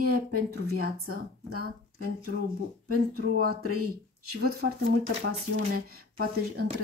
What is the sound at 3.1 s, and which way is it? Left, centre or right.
Speech, right.